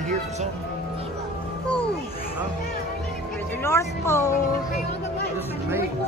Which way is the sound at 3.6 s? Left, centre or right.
Centre.